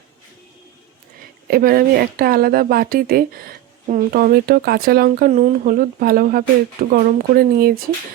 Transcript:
এবার আমি একটা আলাদা বাটিতে টমেটো, কাঁচা লঙ্কা, নুন, হলুদ ভালোভাবে একটু গরম করে নিয়েছি।